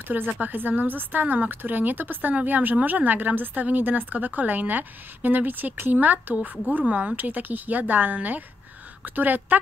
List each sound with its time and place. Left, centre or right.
0.4 s a woman's voice: right